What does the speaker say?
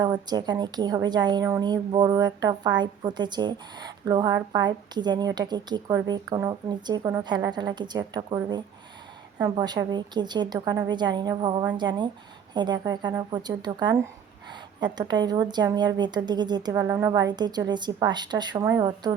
হচ্ছে এখানে কি হবে জানি না। অনেক বড় একটা পাইপ পুঁতেছে, লোহার পাইপ, কি জানি ওটাকে কি করবে, কোনো নিচে কোনো খেলা টেলা কিছু একটা করবে, বসাবে, কিসের দোকান হবে জানি না, ভগবান জানে। এই দেখো এখানেও প্রচুর দোকান। এতটাই রোদ যে আমি আর ভেতর দিকে যেতে পারলাম না, বাড়িতেই চলে এসেছি। 5টার সময় অত।